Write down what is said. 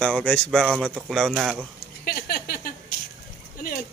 Ako guys, baka matuklaw na ako. Ano yun?